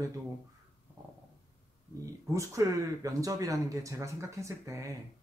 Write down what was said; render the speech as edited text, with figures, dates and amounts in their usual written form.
그래도 이 로스쿨 면접이라는 게 제가 생각했을 때.